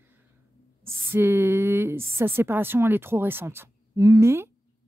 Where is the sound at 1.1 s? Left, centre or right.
Right.